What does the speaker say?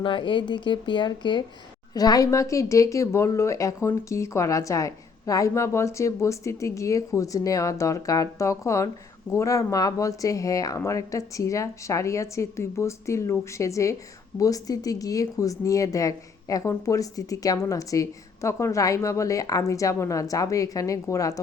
না। এইদিকে পিয়ারকে রাইমাকে ডেকে বলল, এখন কি করা যায়? রাইমা বলছে, বস্তিতে গিয়ে খোঁজ নেওয়া দরকার। তখন গোরার মা বলছে, হ্যাঁ, আমার একটা ছিঁড়া শাড়ি আছে, তুই বস্তির লোক সেজে বস্তিতে গিয়ে খোঁজ নিয়ে দেখ এখন পরিস্থিতি কেমন আছে। তখন রাইমা বলে, আমি যাব না, যাবে এখানে গোরা।